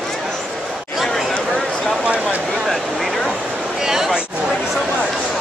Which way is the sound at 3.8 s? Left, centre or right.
Centre.